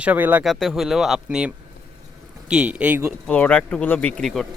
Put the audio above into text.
সব এলাকাতে হলেও আপনি কি এই প্রোডাক্টগুলো বিক্রি করতে।